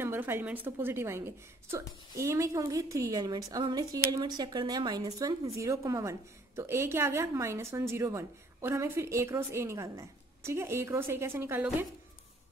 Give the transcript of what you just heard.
Number of elements तो positive आएंगे। सो ए में क्या होंगे? Three elements. अब हमने three elements check करने हैं, -1, 0, 1। तो ए क्या आ गया? -1, 0, 1। और हमें फिर ए क्रॉस ए निकालना है, ठीक है। ए क्रॉस ए कैसे निकालोगे?